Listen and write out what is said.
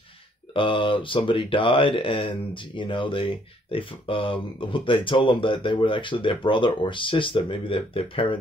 Somebody died, and you know they told them that they were actually their brother or sister. Maybe their parent.